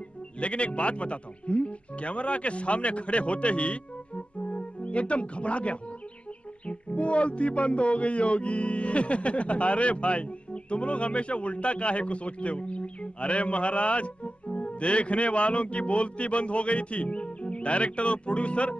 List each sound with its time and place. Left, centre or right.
0.4 s speech: left